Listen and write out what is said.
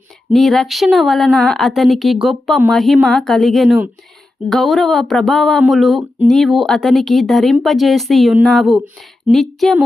నీ రక్షణ వలన అతనికి గొప్ప మహిమ కలిగెను. గౌరవ ప్రభావములు నీవు అతనికి ధరింపజేసి ఉన్నావు. నిత్యము.